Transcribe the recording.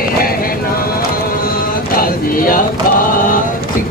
रहना। ताज़िया पास।